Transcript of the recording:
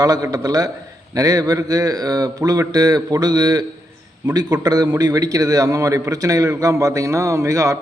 காலகட்டத்தில் நிறைய பேருக்கு புழுவெட்டு, பொடுகு, முடி கொட்டுறது, முடி வெடிக்கிறது அந்த மாதிரி பிரச்சனைகளுக்கெல்லாம் பார்த்தீங்கன்னா மிக.